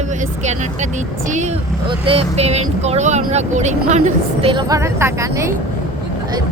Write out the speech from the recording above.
স্ক্যানারটা দিচ্ছি, ওতে পেমেন্ট করো, আমরা গরিব মানুষ, তেল ভরার টাকা নেই।